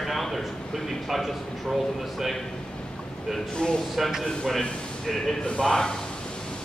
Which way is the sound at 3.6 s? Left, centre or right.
Left.